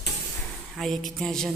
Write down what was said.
Aí aqui tem a janela.